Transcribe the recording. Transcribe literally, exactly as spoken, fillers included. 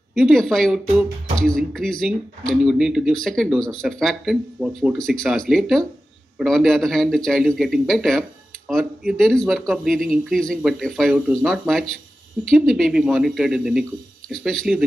If the F I O two is increasing, then you would need to give second dose of surfactant about four to six hours later. But on the other hand, the child is getting better, or if there is work of breathing increasing but F I O two is not much, you keep the baby monitored in the N I C U, especially the